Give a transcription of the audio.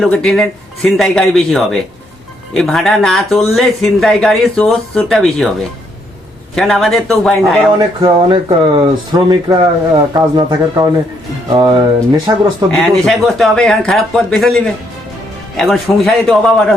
লোকের ট্রেনের ছিনতাইকারী বেশি হবে। এই ভাড়া না চললে ছিনতাইকারী চোরটা বেশি হবে, কারণ আমাদের তো উপায় নাই। আবার অনেক অনেক শ্রমিকরা কাজ না থাকার কারণে নেশাগ্রস্ত হ্যাঁ, নেশাগ্রস্ত হবে, এখন খারাপ পথ বেছে নেবে। এখন সংসারে তো অভাব।